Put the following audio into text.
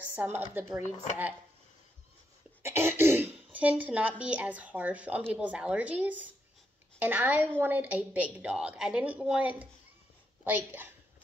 Some of the breeds that tend to not be as harsh on people's allergies. And I wanted a big dog. I didn't want, like,